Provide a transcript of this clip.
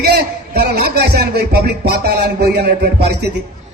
ధరలు ఆకాశానికి పోయి పబ్లిక్ పాతాళానికి పోయి అనేటువంటి పరిస్థితి.